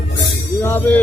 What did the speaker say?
কি হবে?